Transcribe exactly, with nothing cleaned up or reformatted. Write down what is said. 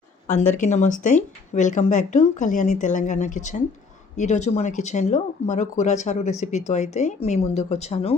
అందరికీ నమస్తే, welcome back to Kalyani Telangana kitchen. ఈరోజు మన కిచెన్లో మరో కూరాచారు రెసిపీతో అయితే మీ ముందుకు వచ్చాను.